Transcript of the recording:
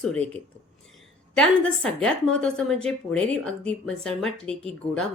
सुरेख येतो. त्यानंतर सगळ्यात महत्त्वाचं म्हणजे पुणेरी अगदी मिसळ म्हटली की गोडा.